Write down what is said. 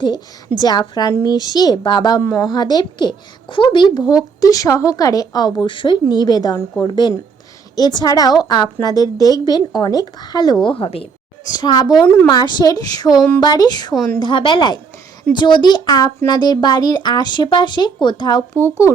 জাফরান মিশিয়ে বাবা মহাদেবকে খুবই ভক্তি সহকারে অবশ্যই নিবেদন করবেন। এছাড়াও আপনাদের দেখবেন অনেক ভালোও হবে। শ্রাবণ মাসের সোমবারই সন্ধ্যাবেলায় যদি আপনাদের বাড়ির আশেপাশে কোথাও পুকুর।